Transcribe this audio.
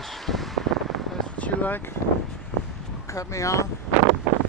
That's what you like? Cut me off?